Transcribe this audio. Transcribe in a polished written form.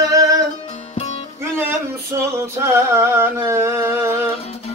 Gülüm sultanım.